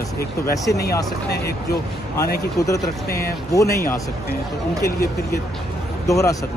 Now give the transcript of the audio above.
एक तो वैसे नहीं आ सकते हैं, एक जो आने की कुदरत रखते हैं वो नहीं आ सकते हैं, तो उनके लिए फिर ये दोहरा सदमा।